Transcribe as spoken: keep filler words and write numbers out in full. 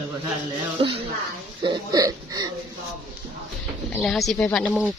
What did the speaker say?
บ่ทันแล้ว อันนี้เขาสิไปวัดน้ำมง.